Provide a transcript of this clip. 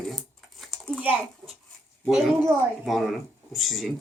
İğrenç. Buyurun. Benimki oldu. İbanu Hanım. Bu sizin.